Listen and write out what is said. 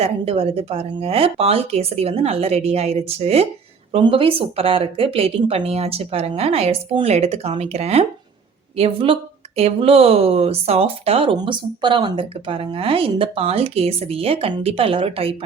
திரண்டு வருது பாருங்கள். பால் கேசரி வந்து நல்லா ரெடி ஆயிருச்சு. ரொம்பவே சூப்பராக இருக்குது. பிளேட்டிங் பண்ணியாச்சு பாருங்கள். நான் ஸ்பூனில் எடுத்து காமிக்கிறேன். எவ்வளோ எவ்வளோ சாஃப்டாக ரொம்ப சூப்பராக வந்திருக்கு பாருங்கள். இந்த பால் கேசரியை கண்டிப்பாக எல்லோரும் ட்ரை.